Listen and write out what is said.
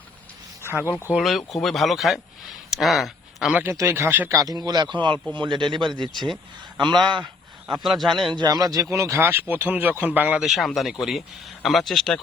ছাগল খুবই খুবই ভালো খায়। হ্যাঁ, আমরা কিন্তু এই ঘাসের কাটিংগুলো এখন অল্প মূল্যে ডেলিভারি দিচ্ছি। আপনারা জানেন যে আমরা যে কোনো ঘাস প্রথম যখন বাংলাদেশে আমদানি করি, আমরা চেষ্টা